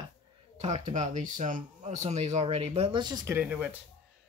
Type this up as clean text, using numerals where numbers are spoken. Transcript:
Talked about these some of these already, but let's just get into it.